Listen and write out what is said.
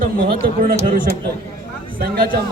महत्वपूर्ण ठरू शकतो संघाच्या.